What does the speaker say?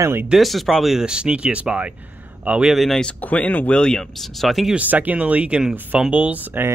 Finally, this is probably the sneakiest buy. We have a nice Quinnen Williams. So I think he was second in the league in fumbles.